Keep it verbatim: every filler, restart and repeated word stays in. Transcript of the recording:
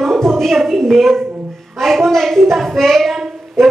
Não podia vir mesmo. Aí quando é quinta-feira, eu